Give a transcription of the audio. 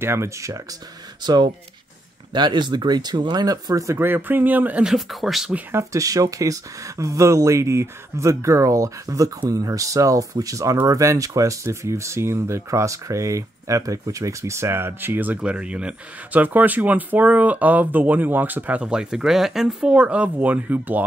Damage checks. So that is the grade 2 lineup for Thegrea Premium, and of course we have to showcase the lady, the girl, the queen herself, which is on a revenge quest if you've seen the Cross Cray epic, which makes me sad. She is a glitter unit. So of course you won 4 of the one who walks the path of light, Thegrea, and 4 of one who